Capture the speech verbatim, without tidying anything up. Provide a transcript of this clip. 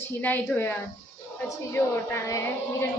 પછી નાહી ધોયા, પછી જો અટાણે મિરન.